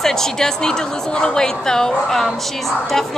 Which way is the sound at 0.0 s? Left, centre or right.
Centre.